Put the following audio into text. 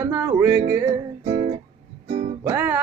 Reggae. Where